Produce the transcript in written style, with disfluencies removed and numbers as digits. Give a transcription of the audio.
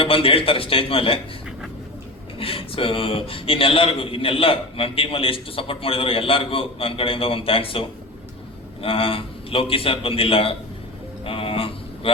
ಬಂದು ಹೇಳ್ತಾರೆ ಸ್ಟೇಜ್ ಮೇಲೆ. ಸೊ ಇನ್ನೆಲ್ಲರಿಗೂ, ಇನ್ನೆಲ್ಲ ನನ್ನ ಟೀಮಲ್ಲಿ ಎಷ್ಟು ಸಪೋರ್ಟ್ ಮಾಡಿದಾರೋ ಎಲ್ಲರಿಗೂ ನನ್ನ ಕಡೆಯಿಂದ ಒಂದು thanks. Loki sir ಬಂದಿಲ್ಲ.